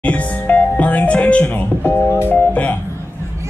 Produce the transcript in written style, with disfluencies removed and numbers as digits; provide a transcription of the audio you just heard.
Are intentional. Yeah.